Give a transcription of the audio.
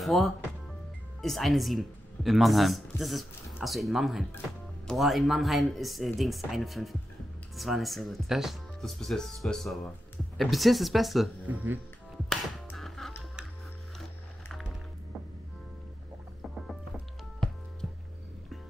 Vor ist eine 7. In Mannheim. Das ist, achso, in Mannheim. Boah, in Mannheim ist Dings eine 5. Das war nicht so gut. Echt? Das ist bis jetzt das Beste, aber. Bis jetzt das Beste. Mhm.